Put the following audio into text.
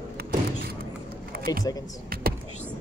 8 seconds.